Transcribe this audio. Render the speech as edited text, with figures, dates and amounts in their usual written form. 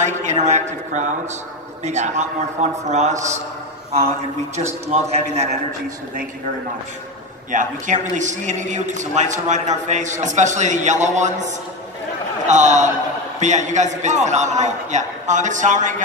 Like interactive crowds. It makes it a lot more fun for us, and we just love having that energy, so thank you very much. Yeah. We can't really see any of you because the lights are right in our face. So especially the yellow ones. But yeah, you guys have been phenomenal. Yeah. Sorry,